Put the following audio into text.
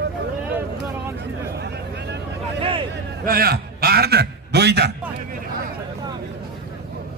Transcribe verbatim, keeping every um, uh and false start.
Ya ya, bardi, bo'yda.